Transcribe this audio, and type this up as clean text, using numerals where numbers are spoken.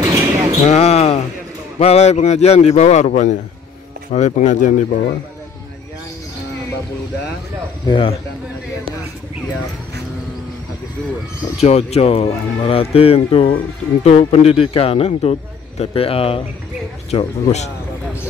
Nah, balai pengajian di bawah rupanya. Balai pengajian di bawah. Balai pengajian Babul Huda. Ya. Kegiatan pengajiannya tiap habis zuhur. Cocok. Berarti untuk pendidikan, untuk TPA, cocok, bagus.